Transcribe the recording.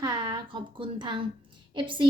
ค่ะขอบคุณทาง FC.